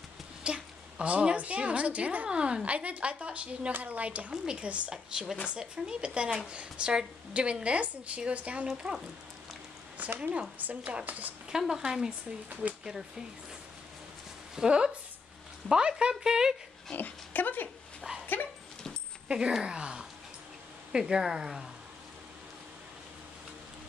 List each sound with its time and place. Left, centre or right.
0.4 s a woman's voice: right
4.3 s a woman's voice: centre
8.8 s speech: centre
10.1 s a woman's voice: right
11.5 s speech: centre
12.6 s a woman's voice: right
14.5 s a woman's voice: centre
16.9 s speech: left
18.2 s dog: left
19.2 s speech: right